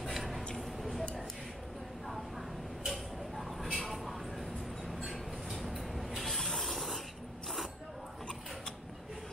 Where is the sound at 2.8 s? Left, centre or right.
Centre.